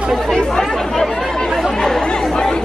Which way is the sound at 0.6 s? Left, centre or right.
Centre.